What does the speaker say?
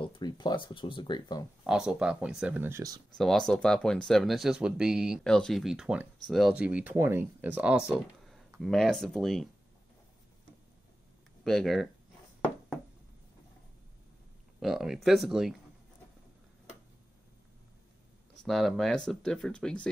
3 Plus, which was a great phone. Also 5.7 inches. So also 5.7 inches would be LG V20. So the LG V20 is also massively bigger. Well, I mean, physically, it's not a massive difference, but you can see